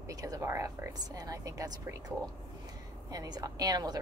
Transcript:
because of our efforts, and I think that's pretty cool. And these animals are